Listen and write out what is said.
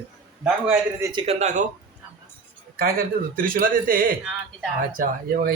दाखव काहीतरी ते चिकन दाखव. काय करते तू? त्रिशूला देते? हा, तिथं. अच्छा, हे बघा.